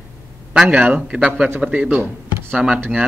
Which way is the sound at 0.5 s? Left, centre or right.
Centre.